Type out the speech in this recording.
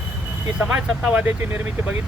की समाज सत्तावाद्याची निर्मिती बघितली.